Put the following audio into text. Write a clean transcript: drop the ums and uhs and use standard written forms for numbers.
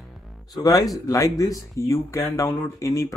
So guys, like this you can download any